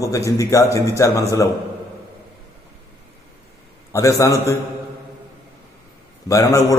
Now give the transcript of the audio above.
ചിന്തിച്ചാൽ മനസ്സിലാവും. അതേ സ്ഥാനത്ത് ഭരണകൂടം.